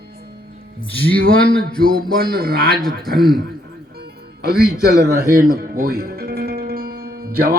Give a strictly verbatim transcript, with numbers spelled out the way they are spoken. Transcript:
જીવન જોબન રાજધન અવિચલ રહે ન કોઈ. જવા.